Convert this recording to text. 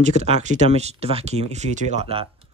You could actually damage the vacuum if you do it like that.